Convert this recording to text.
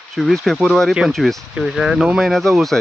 24 February 25. 24. 9 महिन्याचा ऊस आहे.